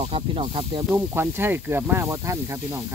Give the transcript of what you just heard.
ครับพี่น้องครับ แต่หนุ่มขวัญชัยเกือบมาบ่ทันครับพี่น้องครับ